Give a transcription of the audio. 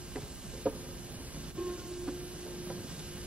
(no speech)